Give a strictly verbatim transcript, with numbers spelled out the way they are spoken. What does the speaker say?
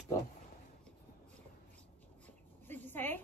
Did you say?